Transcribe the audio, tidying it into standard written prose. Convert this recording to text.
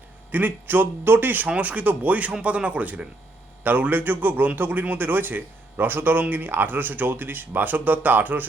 তিনি 14টি সংস্কৃত বই সম্পাদনা করেছিলেন। তার উল্লেখযোগ্য গ্রন্থগুলির মধ্যে রয়েছে রসতরঙ্গিনী 1834, বাসবদত্তা 1800।